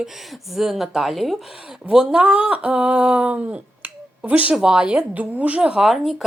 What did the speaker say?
З Наталією. Вона вишиває дуже гарні.